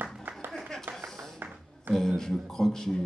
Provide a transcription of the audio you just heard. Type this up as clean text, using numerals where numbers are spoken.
Je crois que j'ai.